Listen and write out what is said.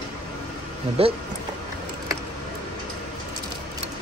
In a bit.